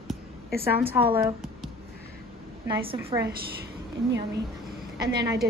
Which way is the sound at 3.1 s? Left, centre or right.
Centre.